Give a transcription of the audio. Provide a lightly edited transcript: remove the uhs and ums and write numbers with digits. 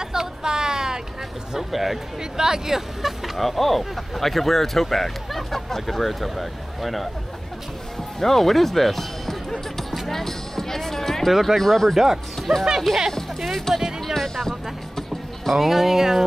A tote bag. A tote bag? With Baguio. Oh, I could wear a tote bag. I could wear a tote bag. Why not? No, what is this? Yes, sir. They look like rubber ducks. Yes, you will put it in your top of the head. Oh.